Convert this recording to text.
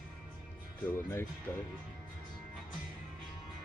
Till the next day.